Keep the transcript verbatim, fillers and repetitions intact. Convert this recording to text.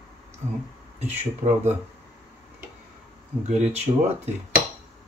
Еще, правда, горячеватый.